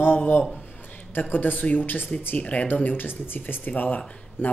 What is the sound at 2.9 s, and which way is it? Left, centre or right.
Speech, left.